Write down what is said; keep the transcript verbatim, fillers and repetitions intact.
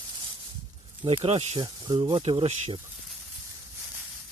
Найкраще прививати в розщеп.